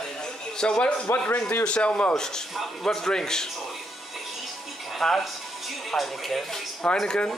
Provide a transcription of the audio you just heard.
So what drink do you sell most? What drinks? Hart, Heineken. Heineken.